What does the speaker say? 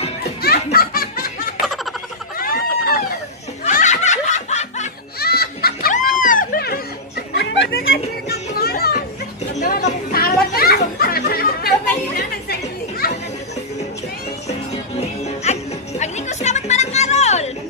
Aglikos ka met, Manang Carol.